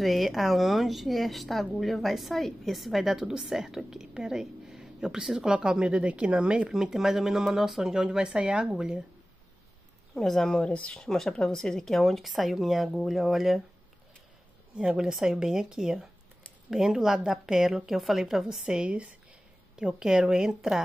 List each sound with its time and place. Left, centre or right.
0.0 s a woman's voice: centre; by 6.7 s right
6.7 s speech: centre
10.1 s a woman's voice: centre
10.6 s speech: left
11.0 s a woman's voice: centre
14.8 s a woman's voice: centre
18.8 s speech: centre